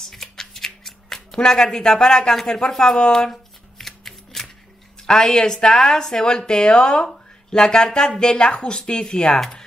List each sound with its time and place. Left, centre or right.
0.1 s scissors: centre
3.3 s shuffling cards: centre
5.0 s speech: centre